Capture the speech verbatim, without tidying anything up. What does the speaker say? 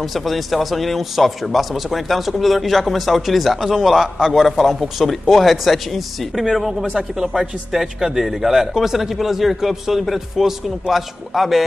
Não precisa fazer instalação de nenhum software, basta você conectar no seu computador e já começar a utilizar. Mas vamos lá agora falar um pouco sobre o headset em si. Primeiro vamos começar aqui pela parte estética dele, galera. Começando aqui pelas ear cups, todo em preto fosco, no plástico A B.